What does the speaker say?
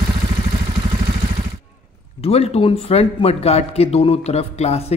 Dual tone front mudguard के दोनों तरफ क्लासिक।